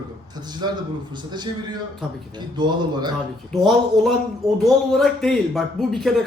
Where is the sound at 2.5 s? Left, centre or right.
Centre.